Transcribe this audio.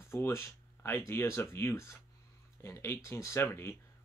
Foolish Ideas of Youth. In 1870,